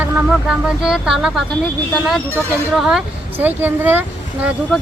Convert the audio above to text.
1 নম্বর গ্রাম পঞ্চায়েত তালা প্রাথমিক বিদ্যালয়ে দুটো কেন্দ্র হয়, সেই কেন্দ্রে দুটো।